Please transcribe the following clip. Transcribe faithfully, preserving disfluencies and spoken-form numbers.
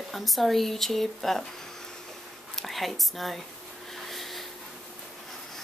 I'm sorry YouTube, but I hate snow.